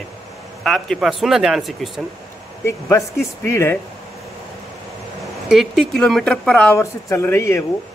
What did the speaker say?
आपके पास, सुनना ध्यान से क्वेश्चन, एक बस की स्पीड है 80 kilometre per hour से चल रही है वो।